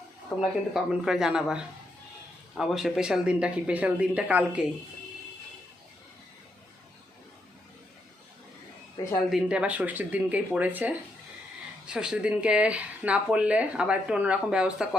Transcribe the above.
তোমরা কিন্তু কমেন্ট করে জানাবা অবশ্যই স্পেশাল দিনটা কি। স্পেশাল দিনটা কালকেই। স্পেশাল দিনটা এবার ষষ্ঠীর দিনকেই পড়েছে। ষষ্ঠীর দিনকে না পড়লে আবার একটু অন্যরকম ব্যবস্থা।